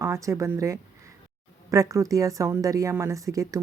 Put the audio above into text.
ಆಚೆ ಬಂದರೆ ಪ್ರಕೃತಿಯ ಸೌಂದರ್ಯ ಮನಸ್ಸಿಗೆ.